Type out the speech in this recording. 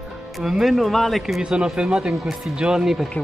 Meno male che mi sono fermato in questi giorni perché